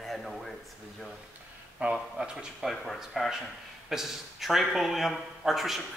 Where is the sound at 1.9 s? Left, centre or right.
Centre.